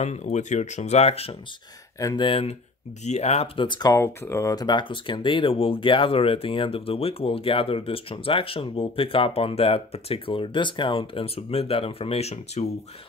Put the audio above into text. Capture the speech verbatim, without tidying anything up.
With your transactions. And then the app that's called uh, Tobacco Scan Data will gather at the end of the week, will gather this transaction, will pick up on that particular discount and submit that information to